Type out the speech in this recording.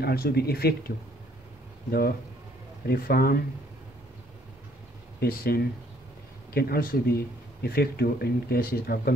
Also be effective. The rifampicin can also be effective in cases of.